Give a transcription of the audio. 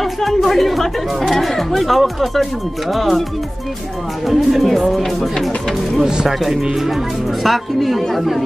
अब कसरी हुन्छ? साकिनी। साकिनी।